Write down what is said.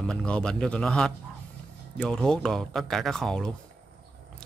Mình ngừa bệnh cho tụi nó hết, vô thuốc đồ tất cả các hồ luôn.